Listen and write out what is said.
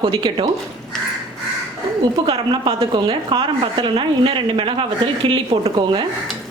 கொதிக்கட்டும். உப்பு காரம்லாம் பார்த்துக்கோங்க. காரம் பத்தலைன்னா இன்னும் 2 மிளகா வத்தல் கிள்ளி போட்டுக்கோங்க.